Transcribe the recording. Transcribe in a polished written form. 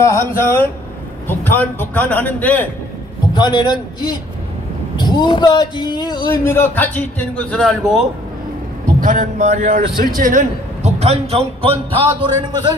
항상 북한 북한 하는데 북한에는 이 두 가지 의미가 같이 있다는 것을 알고 북한은 말이라를 쓸 때는 북한 정권 타도라는 것을.